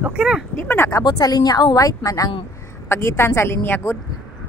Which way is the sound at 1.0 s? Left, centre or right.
Left.